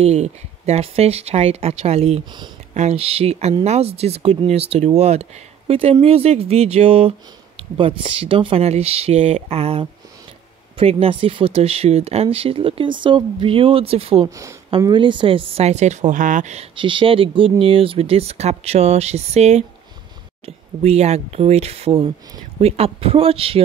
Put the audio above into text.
Their first child actually, and she announced this good news to the world with a music video, but she don't finally share her pregnancy photo shoot, and she's looking so beautiful. I'm really so excited for her. She shared the good news with this capture. She said, "We are grateful. We approach your